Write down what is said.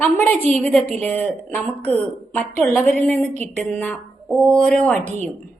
നമ്മുടെ ജീവിതത്തിൽ നമുക്ക് മറ്റുള്ളവരിൽ നിന്ന് കിട്ടുന്ന ഓരോ അടിയും.